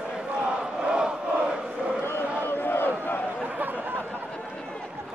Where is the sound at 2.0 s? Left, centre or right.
Left.